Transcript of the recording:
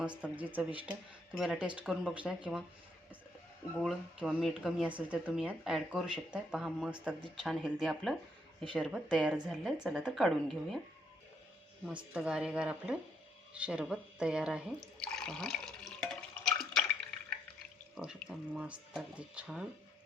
मस्त अगदी चविष्ट. तुम्ही याला टेस्ट करून बघू शकता किंवा गूळ किंवा मीठ कमी असेल तर तुम्ही यात ॲड करू शकता. पहा, मस्त अगदी छान हेल्दी आपलं हे सरबत तयार झालं आहे. चला तर काढून घेऊया. मस्त गारेगार आपलं सरबत तयार आहे. पहा, पाहू शकता, मस्त अगदी छान.